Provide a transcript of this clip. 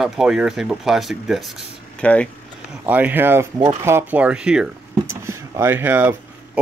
Not polyurethane, but plastic discs. Okay, I have more poplar here. I have